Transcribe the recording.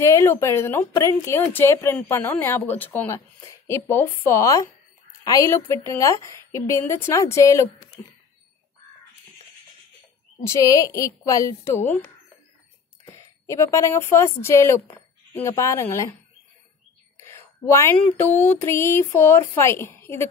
J loop எழுதணும், பிரிண்ட்லேயும் J print பண்ணணும், ஞாபகம் வச்சுக்கோங்க. இப்போது for I loop விட்டுருங்க. இப்படி இருந்துச்சுன்னா J loop, J equal to, இப்போ பாருங்கள், first J loop இங்கே பாருங்களேன், 1 2 3 4 5 இது.